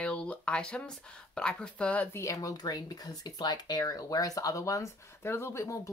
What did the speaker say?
Items, but I prefer the emerald green because it's like Ariel, whereas the other ones, they're a little bit more